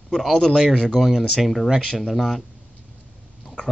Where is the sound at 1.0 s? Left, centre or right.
Centre.